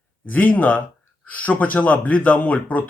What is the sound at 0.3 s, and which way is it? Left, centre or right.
Speech, left.